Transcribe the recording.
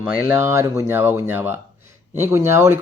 എല്ലാവരും കുഞ്ഞാവ കുഞ്ഞാവ. ഈ കുഞ്ഞാവ.